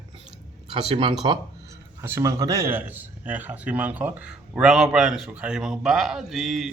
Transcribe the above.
খাচী মাংস, খাচী মাংস দেই ৰাইজ। এই খাচী মাংস ওৰাঙৰ পৰা আনিছোঁ। খাচী মাংস বা যি।